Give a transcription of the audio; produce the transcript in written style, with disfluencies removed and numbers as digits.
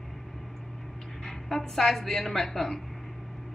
About the size of the end of my thumb.